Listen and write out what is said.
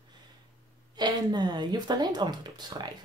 En je hoeft alleen het antwoord op te schrijven.